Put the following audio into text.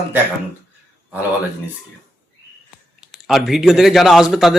দেখানোর ভালো ভালো জিনিসকে। আর ভিডিও দেখে যারা আসবে তাদের।